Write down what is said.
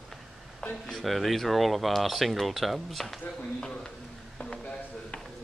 So these are all of our single tubs. Definitely, you know, back to the.